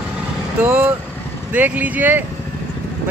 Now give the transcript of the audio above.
तो देख लीजिए।